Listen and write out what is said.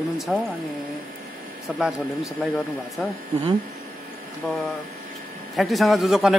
हुनुहुन्छ अनि सप्लायर्सहरूले पनि सप्लाई गर्नुभएको छ। अब फ्याक्ट्रीसँग जो जो कनेक्ट।